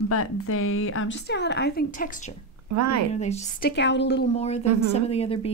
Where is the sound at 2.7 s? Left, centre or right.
Right.